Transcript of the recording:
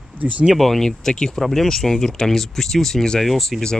То есть не было ни таких проблем, что он вдруг там не запустился, не завелся или